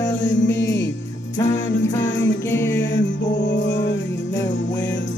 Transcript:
Telling me time and time again, boy, you never win.